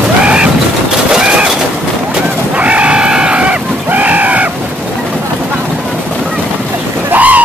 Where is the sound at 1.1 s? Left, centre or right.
Centre.